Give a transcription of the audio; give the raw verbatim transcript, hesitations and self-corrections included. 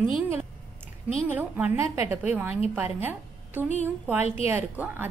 நீங்களும் நீங்களும் வண்ணார்பேட்டை போய் வாங்கி பாருங்கள். துணியும் குவாலிட்டியாக இருக்கும்.